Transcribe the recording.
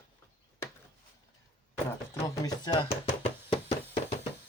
Так, в трьох місцях.